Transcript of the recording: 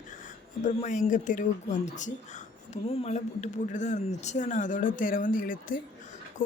அப்புறமா எங்கள் தெருவுக்கு வந்துச்சு. அப்போவும் மலை போட்டு போட்டுட்டு தான் இருந்துச்சு. ஆனால் அதோட தேரை வந்து இழுத்து.